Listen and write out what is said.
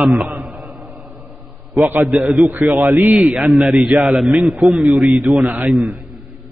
وقد ذكر لي أن رجالا منكم يريدون أن.